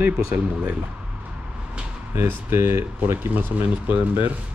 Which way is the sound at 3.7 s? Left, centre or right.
Right.